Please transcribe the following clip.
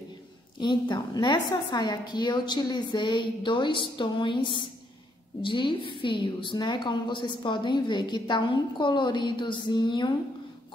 Então, nessa saia aqui, eu utilizei dois tons de fios, né? Como vocês podem ver, que tá um coloridozinho.